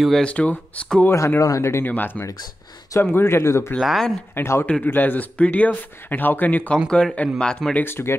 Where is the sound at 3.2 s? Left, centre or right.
Left.